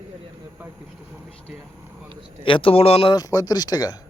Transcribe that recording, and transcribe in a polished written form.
এত বড় আনারস 35 টাকা।